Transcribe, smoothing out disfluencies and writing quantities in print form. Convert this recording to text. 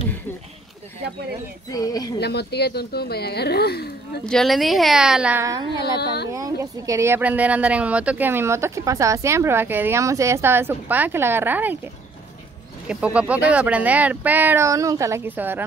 Ya puede ir. Sí. La motilla de Tuntún voy a agarrar. Yo le dije a la Ángela también que si quería aprender a andar en moto, que mi moto es que pasaba siempre, va, que digamos si ella estaba desocupada, que la agarrara y que poco a poco iba a aprender, pero nunca la quiso agarrar.